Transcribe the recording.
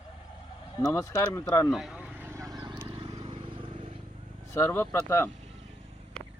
नमस्कार मित्रांनो, सर्वप्रथम.